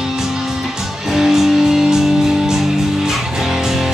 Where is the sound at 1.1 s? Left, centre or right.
Centre.